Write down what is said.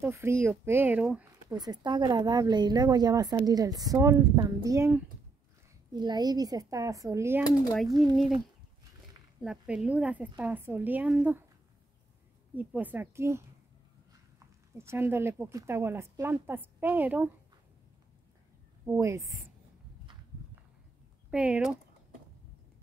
Frío, pero pues está agradable y luego ya va a salir el sol también. Y la Ibis está asoleando allí, miren, la peluda se está asoleando. Y pues aquí echándole poquita agua a las plantas, pero.